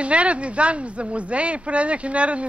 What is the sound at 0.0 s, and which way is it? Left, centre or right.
A man's voice, right.